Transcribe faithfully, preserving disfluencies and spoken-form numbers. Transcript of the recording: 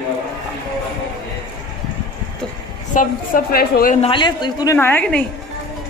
तो सब सब फ्रेश हो गए। नहा लिया तूने? नहाया कि नहीं?